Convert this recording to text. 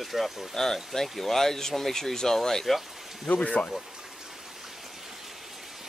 Afterwards. All right, thank you. I just want to make sure he's all right. Yeah. He'll be fine.